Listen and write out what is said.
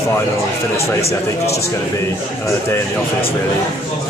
Final and finish racing, I think it's just going to be another day in the office really.